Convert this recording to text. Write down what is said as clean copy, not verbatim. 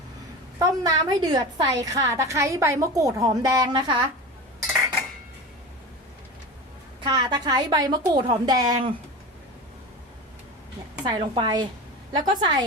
ต้มน้ำให้เดือดใส่ข่าตะไคร้ใบมะกรูดหอมแดงนะคะ ข่าตะไคร้ใบมะกรูดหอมแดง เนี่ยใส่ลงไป แล้วก็ใส่